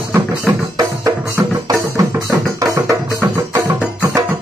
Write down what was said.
(no speech)